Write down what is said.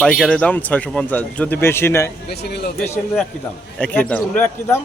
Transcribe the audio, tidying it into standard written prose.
পাইকারি দাম 650, যদি বেশি নেয়? বেশি নিলেও একই দাম। একই দাম। একই দাম।